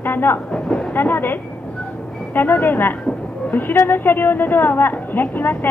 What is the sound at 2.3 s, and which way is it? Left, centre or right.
Speech, left.